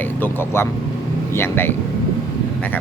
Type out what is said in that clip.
ตรงข้อความอิหยังได้ นะครับ